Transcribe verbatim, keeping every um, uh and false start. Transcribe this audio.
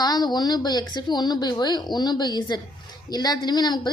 வந்து ஒன்று பை எக்ஸுக்கு ஒன்று பை ஒய், ஒன்று பை இசட் எல்லாத்துலேயுமே நமக்கு.